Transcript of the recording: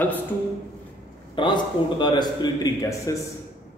Helps to transport the respiratory gases.